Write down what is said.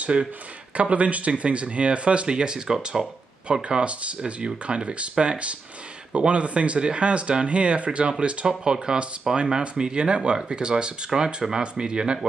A couple of interesting things in here. Firstly, yes, it's got top podcasts, as you would kind of expect. But one of the things that it has down here, for example, is top podcasts by Mouth Media Network, because I subscribe to a Mouth Media Network.